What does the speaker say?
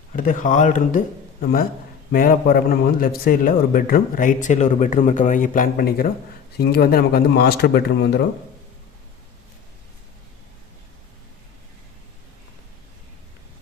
அடுத்து ஹால் இருந்து நம்ம மேலே போகிறப்ப நம்ம வந்து லெஃப்ட் சைடில் ஒரு பெட்ரூம், ரைட் சைடில் ஒரு பெட்ரூம் இருக்க மாதிரி பிளான் பண்ணிக்கிறோம். ஸோ இங்கே வந்து நமக்கு வந்து மாஸ்டர் பெட்ரூம் வந்துடும்.